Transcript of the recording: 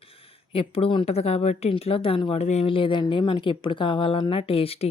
ఎప్పుడు ఉంటుంది కాబట్టి ఇంట్లో దాని గొడవ ఏమీ లేదండి. మనకి ఎప్పుడు కావాలన్నా టేస్టీ.